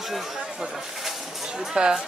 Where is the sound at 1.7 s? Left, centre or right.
Right.